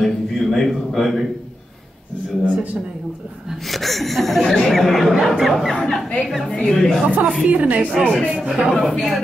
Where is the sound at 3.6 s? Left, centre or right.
Centre.